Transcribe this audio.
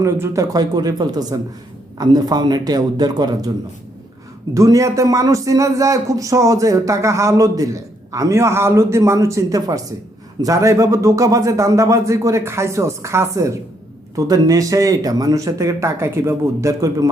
জুতা ক্ষয় করে ফেলতেছেন আপনি ফাউনা টিয়া উদ্ধার করার জন্য। দুনিয়াতে মানুষ চেনা যায় খুব সহজে টাকা হালত দিলে। আমিও হালত দিয়ে মানুষ চিনতে পারছি। যারা এভাবে ধোকাবাজি দান্দাবাজি করে খাইছস খাসের, তোদের নেশাই এটা, মানুষের থেকে টাকা কিভাবে উদ্ধার করবে।